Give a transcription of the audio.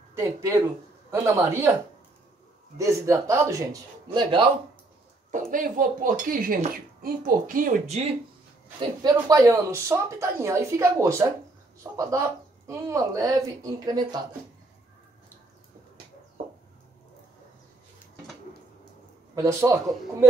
Tempero Ana Maria, desidratado, gente. Legal. Também vou pôr aqui, gente, um pouquinho de tempero baiano, só uma pitadinha, aí fica a gosto, né? Só para dar uma leve incrementada. Olha só,